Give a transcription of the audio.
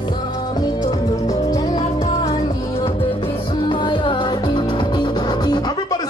Everybody.